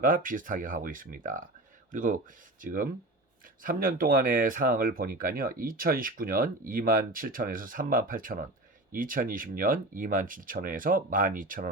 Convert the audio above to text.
비슷하게 가고 있습니다. 그리고 지금 3년 동안의 상황을 보니까요. 2019년 27,000원에서 38,000원, 2020년 27,000원에서 12,000원.